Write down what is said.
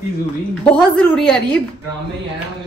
बहुत जरूरी है अरीब।